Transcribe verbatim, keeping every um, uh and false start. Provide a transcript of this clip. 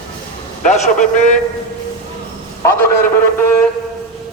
দেশব্যাপী মাদকের বিরুদ্ধে।